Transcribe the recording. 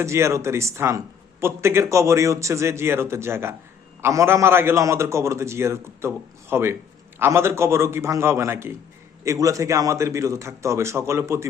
জিয়ারতের স্থান, প্রত্যেকের কবরই হচ্ছে যে জিয়ারতের জায়গা। আমরা মারা গেলেও আমাদের কবরতে জিয়ারত করতে হবে। আমাদের কবরও কি ভাঙ্গা হবে নাকি? এগুলা থেকে আমাদের বিরত থাকতে হবে। সকলে প্রতি।